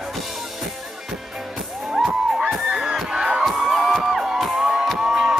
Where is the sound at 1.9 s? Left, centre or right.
Centre.